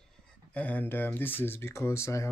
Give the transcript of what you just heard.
And this is because I